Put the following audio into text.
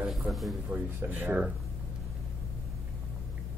At it quickly before you send it out. Sure.